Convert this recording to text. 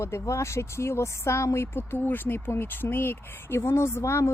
Ваше тіло самий потужний помічник, і воно з вами.